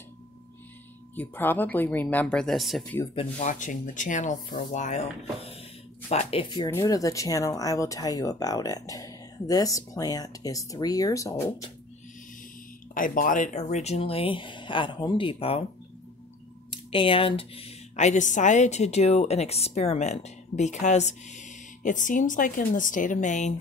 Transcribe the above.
You probably remember this if you've been watching the channel for a while, but if you're new to the channel, I will tell you about it. This plant is 3 years old. I bought it originally at Home Depot, and I decided to do an experiment because it seems like in the state of Maine,